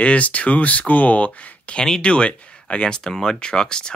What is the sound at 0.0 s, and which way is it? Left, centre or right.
Speech, left.